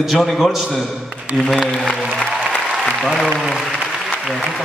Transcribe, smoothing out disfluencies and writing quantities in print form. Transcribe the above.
ג'וני גולדשטיין, אם בא לו.